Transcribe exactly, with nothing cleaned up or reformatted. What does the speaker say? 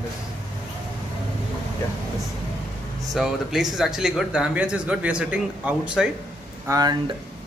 This. Yeah, this. So the place is actually good. The ambience is good. We are sitting outside and.